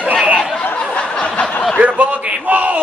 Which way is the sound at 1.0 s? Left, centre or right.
Left.